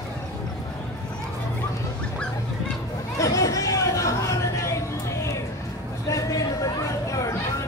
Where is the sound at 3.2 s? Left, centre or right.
Left.